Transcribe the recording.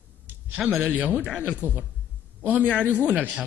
حمل اليهود على الكفر وهم يعرفون الحق.